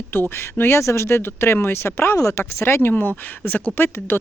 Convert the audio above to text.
Ту. Ну, я завжди дотримуюся правила, так в середньому закупити до